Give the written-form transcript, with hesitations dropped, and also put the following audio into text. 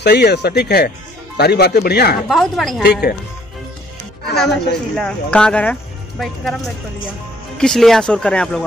सही है, सटीक है, सारी बातें बढ़िया है, बहुत बढ़िया। ठीक है। नाम है सुशीला। कहाँ घर है? गरम बैठोलिया। किस लिए यहाँ शोर कर रहे हैं आप लोग?